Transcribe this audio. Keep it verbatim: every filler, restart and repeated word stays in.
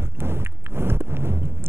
(no speech)